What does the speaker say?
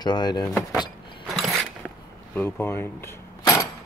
Trident, Blue Point.